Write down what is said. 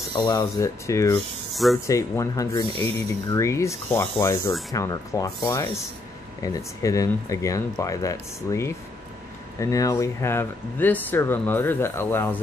Allows it to rotate 180 degrees clockwise or counterclockwise, and it's hidden again by that sleeve. And now we have this servo motor that allows